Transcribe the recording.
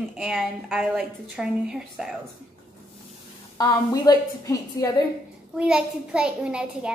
And I like to try new hairstyles. We like to paint together. We like to play Uno together.